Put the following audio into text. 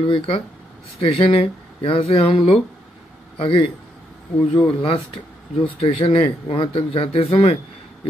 का स्टेशन है। यहाँ से हम लोग आगे वो जो लास्ट जो स्टेशन है वहाँ तक जाते समय।